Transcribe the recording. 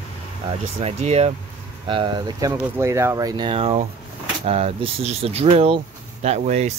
Just an idea. The chemicals laid out right now. This is just a drill. That way,